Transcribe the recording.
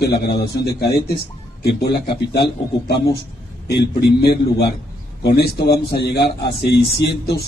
De la graduación de cadetes, que en Puebla Capital ocupamos el primer lugar. Con esto vamos a llegar a 600.